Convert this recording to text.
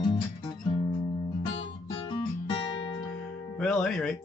Well, at any rate,